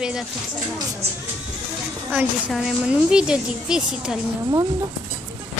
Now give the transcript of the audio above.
Vedo a tutti ragazzi. Oggi saremo in un video di visita al mio mondo.